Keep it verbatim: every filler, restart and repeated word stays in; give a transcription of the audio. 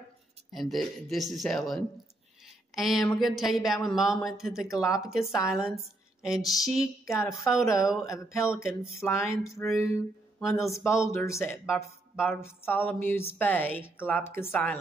And th- this is Ellen. And we're gonna tell you about when Mom went to the Galapagos Islands and she got a photo of a pelican flying through one of those boulders at Bar- Bartholomew's Bay, Galapagos Islands.